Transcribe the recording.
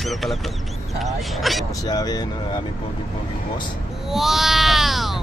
Pero pala to. Ay. Si Boss Yawi, no, aming pogi-pogi boss. Wow!